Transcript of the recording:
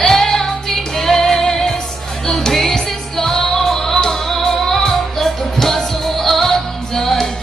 Emptiness, the piece is gone, left the puzzle undone.